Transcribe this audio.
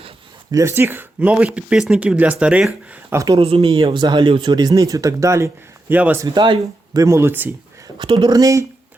Для всіх нових підписників, для старих, а хто розуміє взагалі цю різницю і так далі, я вас вітаю, ви молодці. Хто дурний,